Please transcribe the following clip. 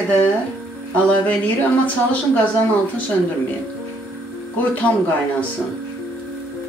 Qədər əlavə eləyirik, amma çalışın qazanın altını söndürməyin. Qoy tam qaynasın.